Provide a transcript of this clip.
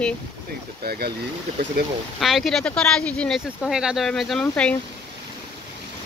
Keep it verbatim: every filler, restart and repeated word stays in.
Sim, você pega ali e depois você devolve. Ah, eu queria ter coragem de ir nesse escorregador, mas eu não tenho.